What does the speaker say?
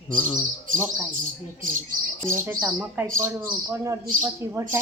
મકાઈનું હેઠે હવે તો મકાઈ પણ 15 દી પછી વઢાય.